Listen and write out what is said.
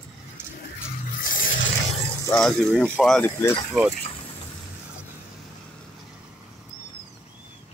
So as the rain fall, the place flood.